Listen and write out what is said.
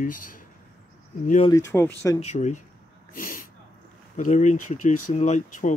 Used in the early 12th century, but they were introduced in the late 12th.